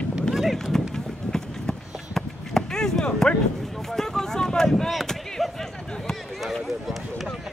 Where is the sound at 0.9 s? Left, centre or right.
Centre.